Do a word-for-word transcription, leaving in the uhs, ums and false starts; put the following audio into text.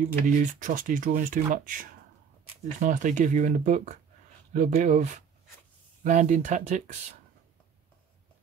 Really use trust these drawings too much. It's nice they give you in the book a little bit of landing tactics.